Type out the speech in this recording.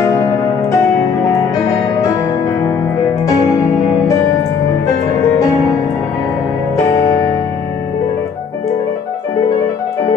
(no speech)